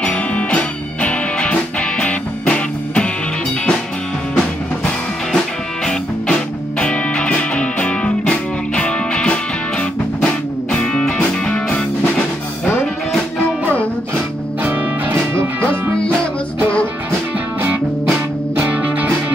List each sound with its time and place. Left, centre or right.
0.0 s music: centre
6.8 s music: centre
14.6 s music: right
15.3 s music: right
18.6 s music: right